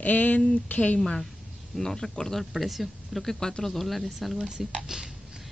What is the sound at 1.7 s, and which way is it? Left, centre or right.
Speech, centre.